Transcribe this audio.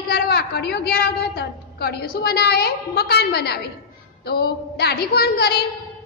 કરવા કડિયો ઘેર આવતો હોય તો કડિયો શું બનાવે? મકાન બનાવે. તો દાઢી કોણ કરે?